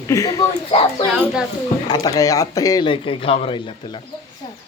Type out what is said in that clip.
आता काय, आता यायलाय काय घाबरायला तुला?